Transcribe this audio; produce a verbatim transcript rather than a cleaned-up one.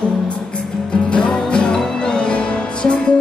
No, no, no. Trong.